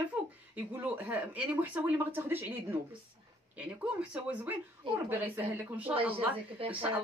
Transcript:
شافوك يقولوا يعني محتوى اللي ما غتاخذيش عليه ذنوب، يعني يكون محتوى زوين وربي غيسهل لكم ان شاء الله. ان شاء.